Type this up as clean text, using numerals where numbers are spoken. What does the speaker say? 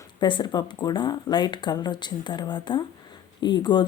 పెసరపప్పు కూడా light colour వచ్చిన తర్వాత ఈ గోధుమ.